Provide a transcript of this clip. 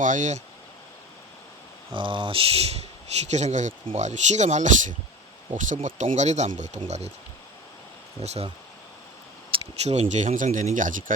아예 쉽게 생각했고 뭐 아주 씨가 말랐어요. 옥수 뭐 똥가리도 안 보여, 똥가리도. 그래서 주로 이제 형성되는 게 아직까지.